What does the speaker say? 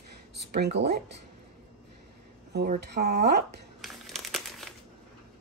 Sprinkle it over top.